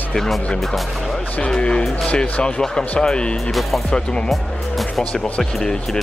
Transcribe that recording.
C'était mieux en deuxième mi-temps. Ouais, c'est un joueur comme ça, il peut prendre feu à tout moment. Donc je pense que c'est pour ça qu'il est.